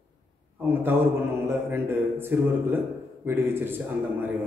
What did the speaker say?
அவங்க தவறு பண்ணவங்கள ரெண்டு சிறுவர்களை விடுவிச்சிருச்சு. அந்த மாதிரி.